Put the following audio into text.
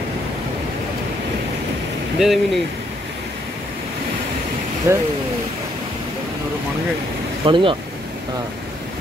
എന്തേ മീന്? മണുങ്ങ. ആ.